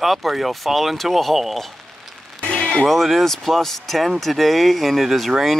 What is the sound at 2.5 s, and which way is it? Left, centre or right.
Music, centre.